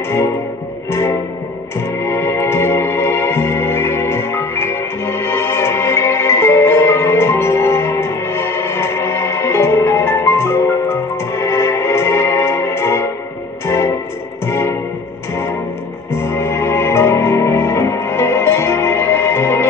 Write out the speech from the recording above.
(no speech)